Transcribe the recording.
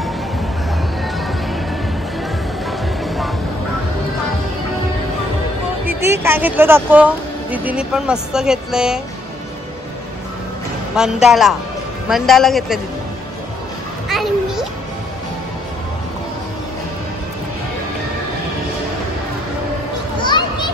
दीदी काय घेतलं दाखव. दीदीनी पण मस्त घेतलंय. मंडाला मंडाला घेतलं दीदी. आणि मी.